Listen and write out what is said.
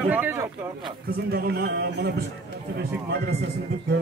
Кызым дагы мына Бешик мадрасасын бүткөн.